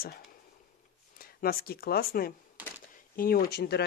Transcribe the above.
Носки классные и не очень дорогие.